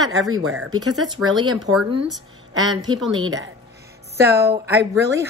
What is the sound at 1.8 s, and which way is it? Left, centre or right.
Speech, right.